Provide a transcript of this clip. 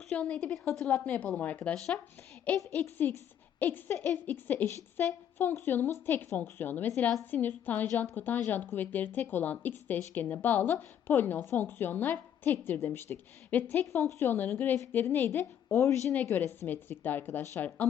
Fonksiyon neydi? Bir hatırlatma yapalım arkadaşlar. F eksi x eksi fx'e eşitse fonksiyonumuz tek fonksiyonlu. Mesela sinüs, tanjant, kotanjant kuvvetleri tek olan x değişkenine bağlı polinom fonksiyonlar tektir demiştik. Ve tek fonksiyonların grafikleri neydi? Orijine göre simetrikti arkadaşlar. Ama